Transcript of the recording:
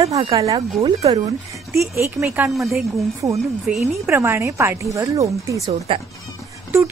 भागाला गोल करून ती एकमेकांमध्ये गुंफून वेणीप्रमाणे पाठीवर लोंबती सोडतात.